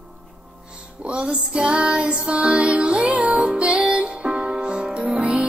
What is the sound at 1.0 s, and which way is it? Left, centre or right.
Child singing, right.